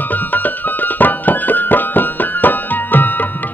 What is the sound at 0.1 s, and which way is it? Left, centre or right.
Music, left.